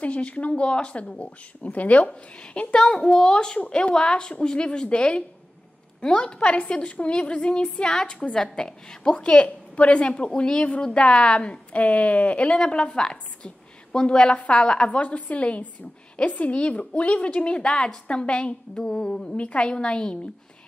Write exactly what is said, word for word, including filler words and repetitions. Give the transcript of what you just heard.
Tem gente que não gosta do Osho, entendeu? Então, o Osho, eu acho os livros dele muito parecidos com livros iniciáticos até. Porque, por exemplo, o livro da é, Helena Blavatsky, quando ela fala A Voz do Silêncio, esse livro, o livro de Mirdad também, do Mikhail Naimi.